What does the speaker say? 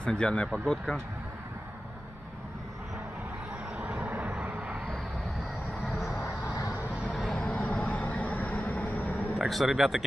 Идеальная погодка. Так что, ребята,